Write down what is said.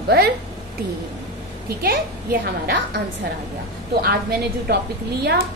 3। ठीक है, ये हमारा आंसर आ गया। तो आज मैंने जो टॉपिक लिया।